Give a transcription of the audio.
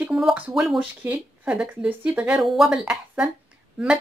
لكم الوقت هو المشكل في هذاك le site، غير هو من الأحسن ما.